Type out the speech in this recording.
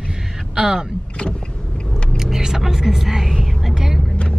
There's something I was gonna say. I don't remember.